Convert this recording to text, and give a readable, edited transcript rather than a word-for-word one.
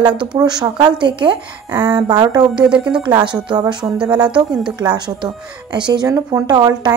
লাগতো। পুরো সকাল থেকে 12টা অবধি ওদের কিন্তু ক্লাস হতো, আবার সন্ধেবেলাতেও কিন্তু ক্লাস হতো। সেই জন্য ফোনটা অল টাইম।